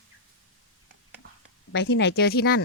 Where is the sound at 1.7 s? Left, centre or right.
Left.